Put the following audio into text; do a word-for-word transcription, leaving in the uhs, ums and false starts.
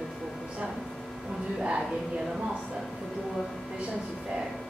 två procent om du äger hela mastern, för då, det känns ju fair.